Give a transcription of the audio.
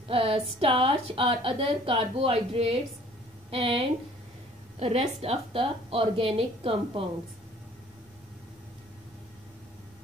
Starch or other carbohydrates and rest of the organic compounds.